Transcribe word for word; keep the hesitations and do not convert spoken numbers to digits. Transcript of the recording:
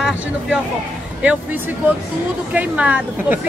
Arte no fiofó. Eu fiz, ficou tudo queimado, ficou.